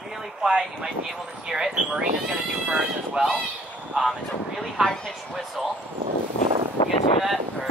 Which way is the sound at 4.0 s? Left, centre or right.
Centre.